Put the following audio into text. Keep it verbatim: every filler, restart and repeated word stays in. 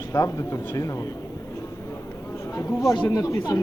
Штаб до Турчинова. Так у вас же написано.